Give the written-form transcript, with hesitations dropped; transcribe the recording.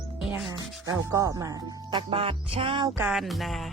นี่นะคะ เราก็มาตักบาตรเช้ากันนะ